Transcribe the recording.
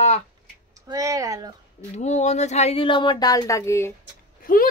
হয়ে গেল। ধুয়ো গন্ধ ছাড়িয়ে দিল আমার ডালটাকে।